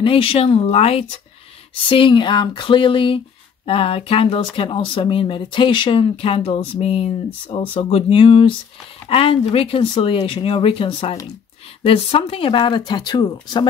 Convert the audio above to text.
Illumination, light, seeing clearly. Candles can also mean meditation. Candles means also good news and reconciliation. You're reconciling. There's something about a tattoo.